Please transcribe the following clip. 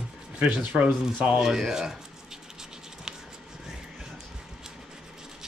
Fish is frozen solid. Yeah.